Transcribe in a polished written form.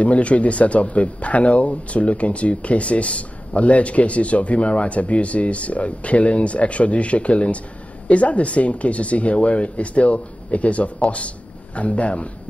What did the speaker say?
The military did set up a panel to look into cases, alleged cases of human rights abuses, killings, extrajudicial killings. Is that the same case you see here, where it's still a case of us and them?